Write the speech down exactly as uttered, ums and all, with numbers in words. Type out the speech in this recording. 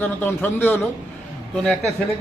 তখন সন্দেহ হলো, তখন একটা ছেলে।